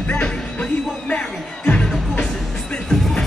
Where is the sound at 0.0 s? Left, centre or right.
Left.